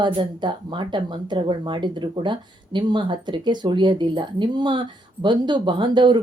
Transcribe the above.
ಆದಂಥ ಮಾಟ ಮಂತ್ರಗಳು ಮಾಡಿದರೂ ಕೂಡ ನಿಮ್ಮ ಹತ್ತಿರಕ್ಕೆ ಸುಳಿಯೋದಿಲ್ಲ. ನಿಮ್ಮ ಬಂಧು ಬಾಂಧವರು.